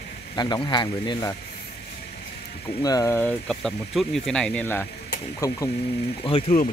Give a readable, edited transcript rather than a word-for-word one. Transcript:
Đang đóng hàng rồi nên là cũng cập tập một chút như thế này nên là cũng không cũng hơi thưa một.